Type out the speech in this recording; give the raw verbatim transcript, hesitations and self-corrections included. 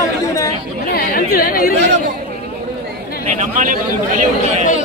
நம்மாலே.